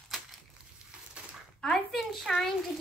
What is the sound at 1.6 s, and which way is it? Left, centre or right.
Speech, centre.